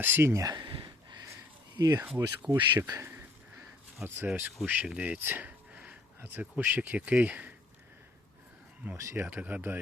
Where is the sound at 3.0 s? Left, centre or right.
Right.